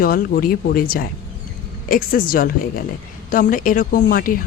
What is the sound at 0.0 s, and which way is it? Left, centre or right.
Speech, left.